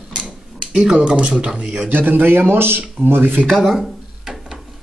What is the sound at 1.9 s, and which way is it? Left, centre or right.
Speech, right.